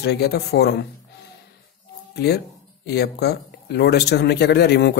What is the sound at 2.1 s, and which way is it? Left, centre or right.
Speech, left.